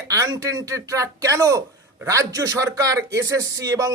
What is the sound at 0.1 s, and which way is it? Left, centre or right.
Speech, right.